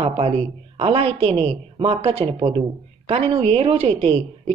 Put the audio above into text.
ఆపాలి, అలా అయితేనే మా అక్క చనిపోదు. కానీ నువ్వు ఏ రోజైతే